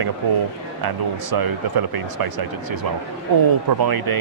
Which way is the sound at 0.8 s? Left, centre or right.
Right.